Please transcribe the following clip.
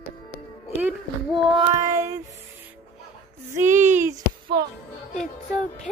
It was Z's fault. It's okay.